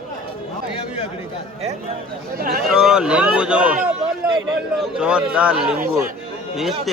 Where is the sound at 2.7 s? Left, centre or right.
Centre.